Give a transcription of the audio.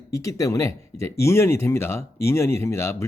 있기 때문에 이제 2년이 됩니다. 2년이 됩니다.